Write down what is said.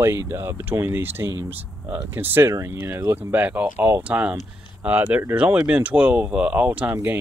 Played between these teams, considering, you know, looking back all time. There's only been 12 all-time games.